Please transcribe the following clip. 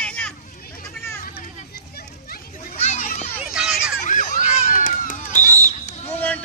2-1.